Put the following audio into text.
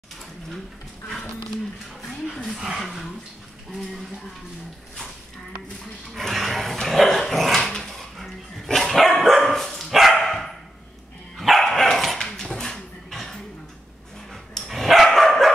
I am from Central Zone, and my question is, parents are and that they complain about.